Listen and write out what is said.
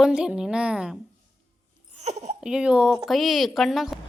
ನೀನು? ಅಯ್ಯಯ್ಯೋ, ಕೈ ಕಣ್ಣಾಗ.